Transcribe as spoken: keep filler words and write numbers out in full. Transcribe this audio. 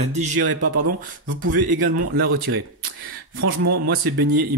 Digérez pas, pardon, vous pouvez également la retirer. Franchement, moi ces beignets, ils